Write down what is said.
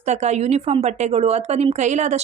ಪುಸ್ತಕ, ಯೂನಿಫಾರ್ಮ್ ಬಟ್ಟೆಗಳು ಅಥವಾ ನಿಮ್ಮ ಕೈಲಾದಷ್ಟು.